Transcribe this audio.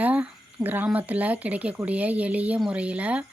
கிராமத்தில் கிடைக்கக்கூடிய எளிய முறையில்.